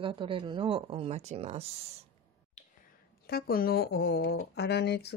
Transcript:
が取れるのを待ちます。タコの粗熱。